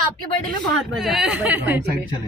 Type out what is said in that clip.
आपके बर्थडे में बहुत मजा आया, बर्थडे पार्टी में।